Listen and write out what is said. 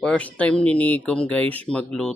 First time ni Nikom, guys, magluto.